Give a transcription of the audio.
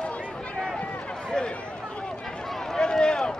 Get him. Get him.